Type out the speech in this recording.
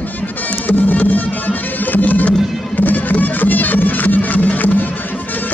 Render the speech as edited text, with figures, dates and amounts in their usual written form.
(no speech)